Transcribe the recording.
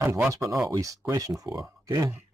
And last but not least, question 4, okay?